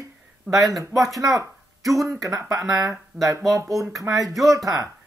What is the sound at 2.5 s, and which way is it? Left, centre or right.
Speech, right.